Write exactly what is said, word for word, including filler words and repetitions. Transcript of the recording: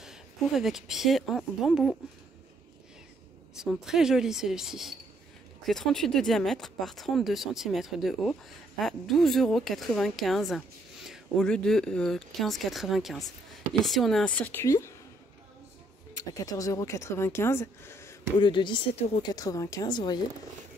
Pouf avec pied en bambou. Ils sont très jolis celui-ci. C'est trente-huit de diamètre par trente-deux centimètres de haut à douze euros quatre-vingt-quinze au lieu de euh, quinze quatre-vingt-quinze. Ici, on a un circuit à quatorze euros quatre-vingt-quinze au lieu de dix-sept euros quatre-vingt-quinze, vous voyez.